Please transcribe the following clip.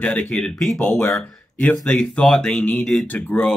Dedicated people where if they thought they needed to grow